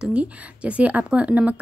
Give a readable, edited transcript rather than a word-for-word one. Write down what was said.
दूँगी। जैसे आपको नमक।